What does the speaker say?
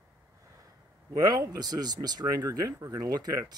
Well, this is Mr. Enger again. We're going to look at